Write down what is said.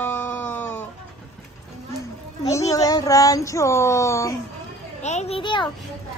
Niño del rancho. El video.